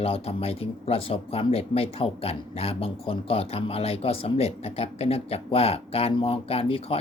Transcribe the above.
เราทำไมถึงประสบความสำเร็จไม่เท่ากันนะบางคนก็ทำอะไรก็สำเร็จนะครับก็เนื่องจากว่าการมองการวิเคราะห์